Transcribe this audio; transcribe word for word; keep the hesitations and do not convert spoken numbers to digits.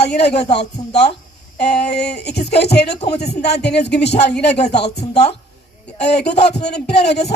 Yine gözaltında. Ee, İkizköy Çevre Komitesi'nden Deniz Gümüşer yine gözaltında. Ee, gözaltıların bir an önce